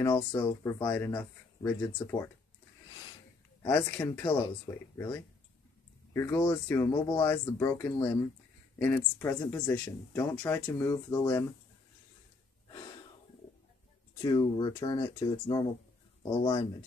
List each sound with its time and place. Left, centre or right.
0.0 s speech: centre
3.6 s speech: centre
14.2 s speech: centre